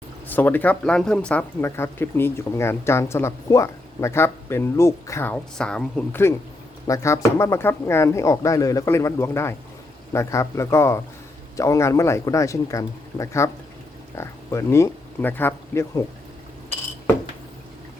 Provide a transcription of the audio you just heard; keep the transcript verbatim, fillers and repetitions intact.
สวัสดีครับร้านเพิ่มทรัพย์นะครับ คลิปนี้อยู่กับงานจานสลับขั้วนะครับ เป็นลูกขาว สาม หุ่นครึ่งนะครับ สามารถบังคับงานให้ออกได้เลย แล้วก็เล่นวัดดวงได้ นะครับ แล้วก็จะเอางานเมื่อไหร่ก็ได้เช่นกันนะครับ เปิดนี้นะครับเรียก หก